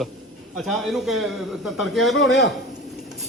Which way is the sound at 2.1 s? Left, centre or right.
Left.